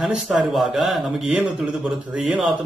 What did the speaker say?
ಧ್ಯಾನಿಸ್ತಾ ಇರುವಾಗ ನಮಗೆ ಏನು ತಿಳಿದು ಬರುತ್ತದೆ? ಏನು ಆತನು